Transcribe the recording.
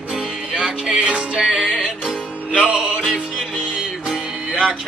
Me, I can't stand. Lord, if you leave me, I can't.